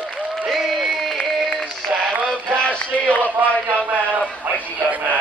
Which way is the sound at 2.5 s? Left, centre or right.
Left.